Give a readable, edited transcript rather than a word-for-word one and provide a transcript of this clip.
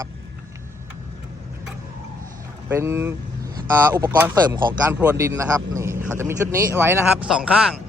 เป็น อุปกรณ์เสริมของการพรวนดินนะครับนี่เขาจะมีชุดนี้ไว้นะครับสองข้าง